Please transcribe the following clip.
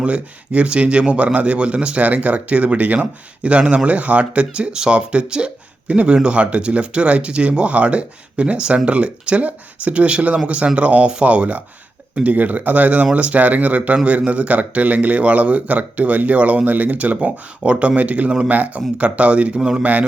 നമ്മൾ gear change ചെയ്യുമ്പോൾ പറഞ്ഞ അതേപോലെ തന്നെ സ്റ്റിയറിംഗ് കറക്റ്റ് ചെയ്ത് പിടിക്കണം. ഇതാണ് നമ്മൾ hard touch, soft touch, പിന്നെ വീണ്ടും hard touch. Left right ചെയ്യുമ്പോൾ ഹാർഡ്, പിന്നെ സെൻട്രൽ. ചില സിറ്റുവേഷനിൽ നമുക്ക് സെൻറ്റർ ഓഫ് ആവില്ല ഇൻഡിക്കേറ്റർ. അതായത് നമ്മൾ സ്റ്റിയറിംഗ് റിട്ടേൺ വരുന്നത് കറക്റ്റ് അല്ലെങ്കിൽ വളവ് കറക്റ്റ് വലിയ വളവൊന്നും അല്ലെങ്കിൽ ചിലപ്പോൾ ഓട്ടോമാറ്റിക്കലി നമ്മൾ കട്ടാവാതിരിക്കുമ്പോൾ നമ്മൾ മാനുവൽ.